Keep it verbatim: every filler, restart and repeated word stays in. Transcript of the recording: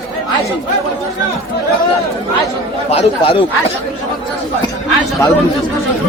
আয় সতেরোশো পঞ্চাশ, আয় সতেরোশো ফারুক ফারুক। আয় সতেরোশো পঞ্চাশ, আয় সতেরোশো পঞ্চাশ।